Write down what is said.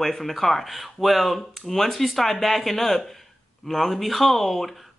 Away from the car. Well, once we start backing up, long and behold,